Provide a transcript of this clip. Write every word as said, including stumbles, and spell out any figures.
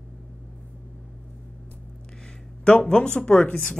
Então, vamos supor que se